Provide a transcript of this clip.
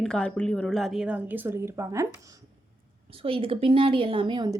காற்புள்ளி வரும்ல, அதே தான் அங்கேயும் சொல்லியிருப்பாங்க. ஸோ இதுக்கு பின்னாடி எல்லாமே வந்துட்டு.